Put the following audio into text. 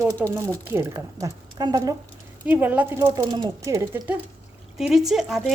ലോട്ടൊന്ന് മുക്കിയെടുക്കണം. ദാ കണ്ടല്ലോ, ഈ വെള്ളത്തിലോട്ടൊന്ന് മുക്കിയെടുത്തിട്ട് തിരിച്ച് അതേ.